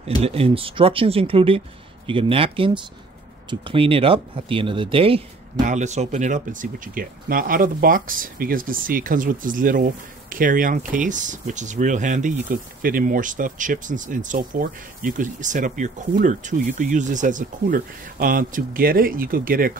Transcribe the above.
Instructions included. You get napkins to clean it up at the end of the day. Now let's open it up and see what you get. Now out of the box, you guys can see it comes with this little carry-on case, which is real handy. You could fit in more stuff, chips and so forth. You could set up your cooler too. You could use this as a cooler. To get it, you could get it.